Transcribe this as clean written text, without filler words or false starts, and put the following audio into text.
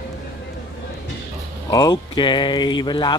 Oké, we laten.